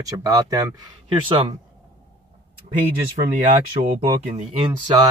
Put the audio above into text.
About them. Here's some pages from the actual book in the inside.